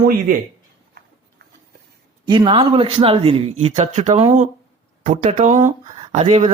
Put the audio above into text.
ఇదే. ఈ నాలుగు లక్షణాలు దీనివి. ఈ చచ్చుటము, పుట్టటం, అదేవిధంగా.